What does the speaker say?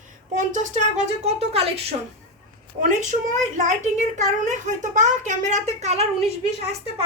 50 টাকা গজে কত কালেকশন। অনেক সময় লাইটিংয়ের কারণে হয়তো বা ক্যামেরাতে কালার 19-20 আসতে পারে।